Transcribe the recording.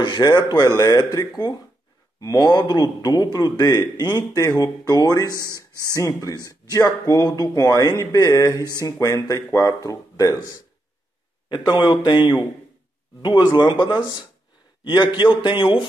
Projeto elétrico, módulo duplo de interruptores simples, de acordo com a NBR 5410. Então eu tenho duas lâmpadas e aqui eu tenho o